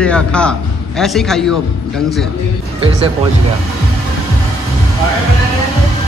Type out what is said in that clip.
खा, ऐसे ही खाइयो ढंग से। फिर से पहुंच गया।